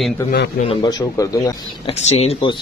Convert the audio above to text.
Screen पे मैं अपना नंबर शो कर दूंगा। एक्सचेंज।